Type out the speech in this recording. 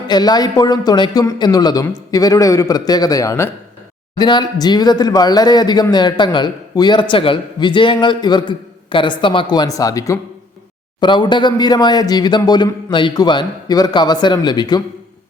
എല്ലായ്പ്പോഴും തുണയ്ക്കും എന്നുള്ളതും ഇവരുടെ ഒരു പ്രത്യേകതയാണ്. അതിനാൽ ജീവിതത്തിൽ വളരെയധികം നേട്ടങ്ങൾ, ഉയർച്ചകൾ, വിജയങ്ങൾ ഇവർക്ക് കരസ്ഥമാക്കുവാൻ സാധിക്കും. പ്രൗഢഗംഭീരമായ ജീവിതം പോലും നയിക്കുവാൻ ഇവർക്ക് അവസരം ലഭിക്കും.